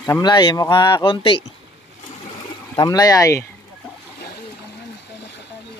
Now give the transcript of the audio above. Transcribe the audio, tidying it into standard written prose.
Tamlay, mukha konti. Tamlay ay.